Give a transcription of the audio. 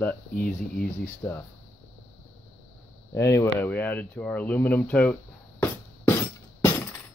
Easy, easy stuff. Anyway, we added to our aluminum tote.